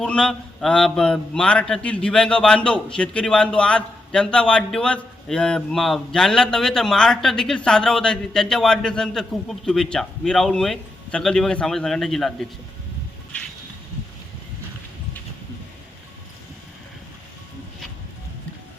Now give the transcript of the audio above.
पूर्ण महाराष्ट्रातील दिव्यांग बांधव, शेतकरी बांधव आज त्यांचा वाढदिवस जालन्यात नव्हे तर महाराष्ट्रात देखील साजरा होत आहे. त्यांच्या वाढदिवसानंतर खूप खूप शुभेच्छा. मी राहुल मोहे, सकल दिव्यांग सामाजिक संघटना जिल्हाध्यक्ष.